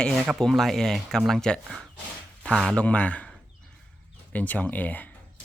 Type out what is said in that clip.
แอร์ครับผมลายแอร์กำลังจะ ผ่าลงมา เป็นช่องแอร์